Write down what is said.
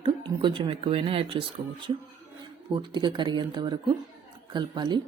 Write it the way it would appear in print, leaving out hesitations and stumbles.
ఇంకొంచెం ఎక్కువైనా యాడ్ చేసుకోవచ్చు. పూర్తిగా కరిగేంత వరకు కలపాలి.